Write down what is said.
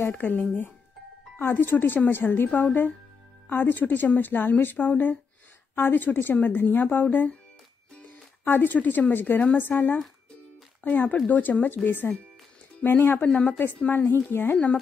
Add कर लेंगे। आधी छोटी चम्मच हल्दी पाउडर, आधी छोटी चम्मच लाल मिर्च पाउडर, आधी छोटी चम्मच धनिया पाउडर, आधी छोटी चम्मच गरम मसाला और यहाँ पर 2 चम्मच बेसन। मैंने यहाँ पर नमक का इस्तेमाल नहीं किया है, नमक।